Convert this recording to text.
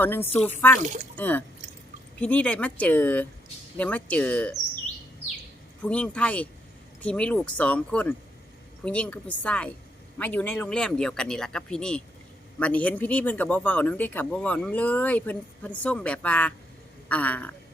หนึ่งสู่ฟัง เออ พี่นี่ได้มาเจอ ผู้หญิงไทยที่มีลูกสองคน ผู้หญิงกับผู้ชายมาอยู่ในโรงแรมเดียวกันนี่ล่ะกับพี่นี่ บัดนี้เห็นพี่นี่เพิ่นก็บ่เว้านำเด้ค่ะบ่เว้านำเลย เพิ่นส่งแบบว่า